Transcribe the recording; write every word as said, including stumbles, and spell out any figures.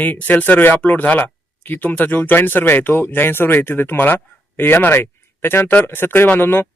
Self survey upload झाला की तुमचा जो जॉईंट सर्वे आहे तो जॉईंट सर्वे तिथे तुम्हाला येणार आहे. त्याच्यानंतर शेतकरी बांधवांनो.